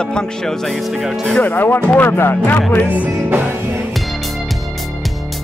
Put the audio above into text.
The punk shows I used to go to. Good. I want more of that. Now, please.